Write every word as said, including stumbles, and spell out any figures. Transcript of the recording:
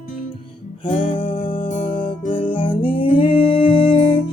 หากเวลานี้